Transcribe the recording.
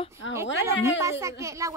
Es que lo que pasa es que la